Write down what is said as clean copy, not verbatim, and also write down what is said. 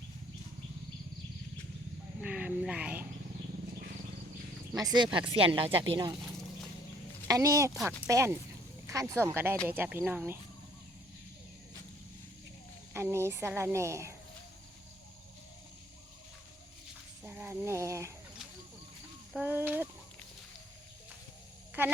งามหลาย มาซื้อผักเสี้ยนเราจ้ะพี่น้อง อันนี้ผักแป้น คั้นส้มก็ได้เด้จ้ะพี่น้องนี่ อันนี้สะระแหน่ สะระแหน่ ปื๊ด